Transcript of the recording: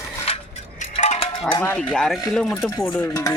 Aditi 1/2 kilo மட்டும் போடு.